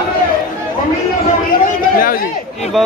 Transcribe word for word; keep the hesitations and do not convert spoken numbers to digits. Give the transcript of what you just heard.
ले आओ जी।